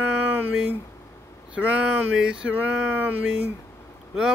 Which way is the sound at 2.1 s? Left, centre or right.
Centre.